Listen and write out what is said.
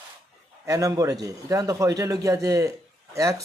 এ নম্বরে যে এখানে দেখো, এটা হলো গিয়া যে এক্স।